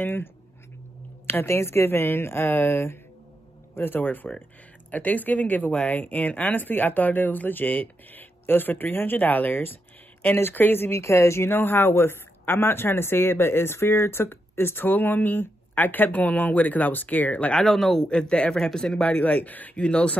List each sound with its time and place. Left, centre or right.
0.0 s speech: left
1.2 s speech: left
10.9 s speech: left
17.6 s a man's voice: centre
18.0 s speech: centre
19.0 s speech: left